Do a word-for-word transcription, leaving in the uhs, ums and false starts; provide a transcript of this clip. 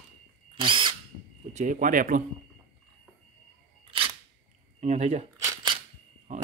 Này, bộ chế quá đẹp luôn. Anh em thấy chưa?